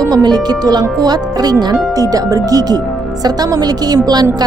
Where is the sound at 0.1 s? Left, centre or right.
Right.